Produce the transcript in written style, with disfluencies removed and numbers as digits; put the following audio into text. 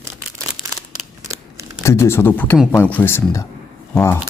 드디어 저도 포켓몬빵을 구했습니다. 와.